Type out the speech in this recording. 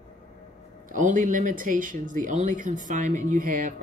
The only limitations, the only confinement you have